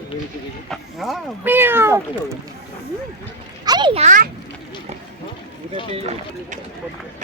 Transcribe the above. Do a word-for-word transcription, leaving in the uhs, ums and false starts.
अरे यार.